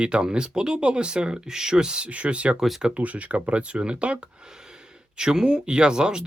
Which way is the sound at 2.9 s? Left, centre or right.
Right.